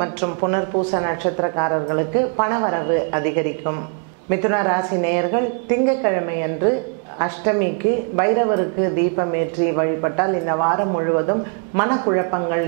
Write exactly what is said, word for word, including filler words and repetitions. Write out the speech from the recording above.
மற்றும் புனர்பூச நட்சத்திரக்காரர்களுக்கு பணவரவு அதிகரிக்கும். மிதுன ராசி நேயர்கள் திங்கட்கிழமை அன்று அஷ்டமிக்கு பைரவருக்கு தீபம் ஏற்றி வழிபட்டால் இந்த வாரம் முழுவதும் மனக்குழப்பங்கள்.